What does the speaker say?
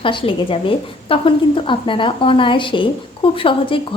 লেগে যাবে, তখন কিন্তু আপনারা অনায়াসে খুব সহজে।